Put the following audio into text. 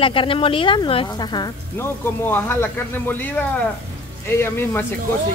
La carne molida no es, ajá. No, como, ajá, la carne molida, ella misma se cose.